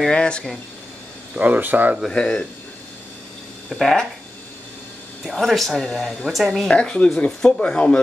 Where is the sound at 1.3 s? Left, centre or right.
Right.